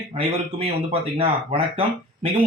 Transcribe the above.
அனைவருக்குமே வந்து பாத்தீங்கன்னா வணக்கம். மிகவும்.